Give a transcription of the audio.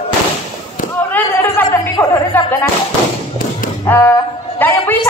औ, रोजाबगोन, बेखौथ' रोजाबगोन आङो। दायो।